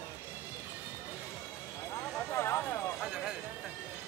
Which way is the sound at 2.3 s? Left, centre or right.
Left.